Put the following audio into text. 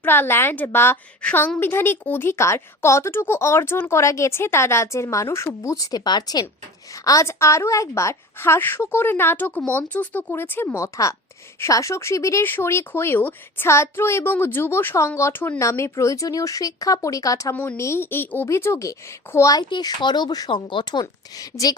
Land বা সাংবিধানিক অধিকার কতটুকু অর্জন করা গেছে তা রাজ্যের মানুষ বুঝতে পারছেন। আজ আরও একবার হাস্যকর নাটক মঞ্চস্থ করেছে মথা। শাসক শিবিরের শরিক হয়েও ছাত্র এবং যুব সংগঠন নামে প্রয়োজনীয় শিক্ষা পরিকাঠামো নেই, এই অভিযোগে খোয়াইতে সরব সংগঠন। যে।